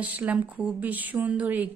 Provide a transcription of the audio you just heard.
আসলাম খুবই সুন্দর।